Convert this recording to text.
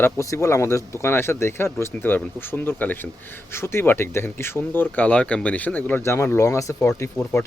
Possible আমাদের দোকানে এসে দেখা ড্রেস নিতে পারবেন। খুব সুন্দর কালেকশন, সুতি বাটিক। দেখেন কি সুন্দর কালার কম্বিনেশন। এগুলোর জামার লং আছে 44, 40।